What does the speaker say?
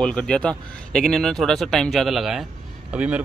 Call कर दिया था, लेकिन इन्होंने थोड़ा सा टाइम ज़्यादा लगाया है। अभी मेरे।